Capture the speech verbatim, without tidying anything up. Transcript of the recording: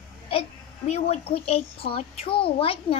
It we would create part two right now.